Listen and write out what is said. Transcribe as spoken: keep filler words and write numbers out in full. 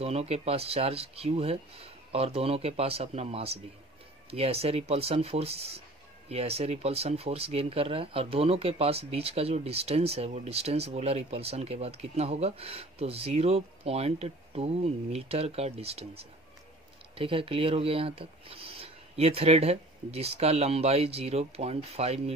दोनों के पास charge Q है और दोनों के पास अपना मास भी है। ये ऐसे रिपल्सन फोर्स ये ऐसे repulsion force gain कर रहा है और दोनों के पास बीच का जो डिस्टेंस है वो डिस्टेंस बोला रिपल्सन के बाद कितना होगा, तो zero point two metre का डिस्टेंस है। ठीक है, क्लियर हो गया यहाँ तक। ये थ्रेड है जिसका लंबाई zero point five metre.